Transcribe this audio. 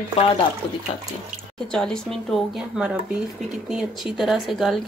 बाद आपको दिखाती हूँ। 40 मिनट हो गया, हमारा बीफ भी कितनी अच्छी तरह से गल।